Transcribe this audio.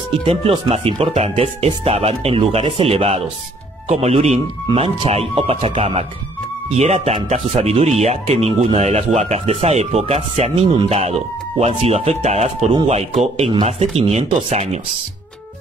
Y templos más importantes estaban en lugares elevados, como Lurín, Manchay o Pachacámac. Y era tanta su sabiduría que ninguna de las huacas de esa época se han inundado o han sido afectadas por un huaico en más de 500 años.